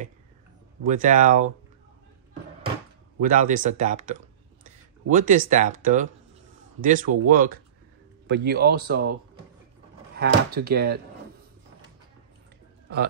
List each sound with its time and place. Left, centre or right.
0.8 s speech: right
3.2 s speech: right
10.1 s speech: right